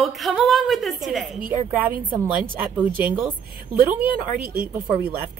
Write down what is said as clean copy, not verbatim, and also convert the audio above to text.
Come along with us today. We are grabbing some lunch at Bojangles. Little man already ate before we left.